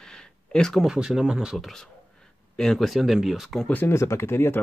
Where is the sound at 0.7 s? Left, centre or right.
Centre.